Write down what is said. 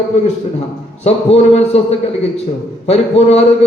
అప్పగిస్తున్నా. సంపూర్ణమైన స్వస్థ కలిగించు, పరిపూర్ణ ఆరోగ్యం.